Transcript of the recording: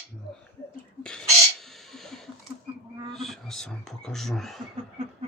Сейчас вам покажу.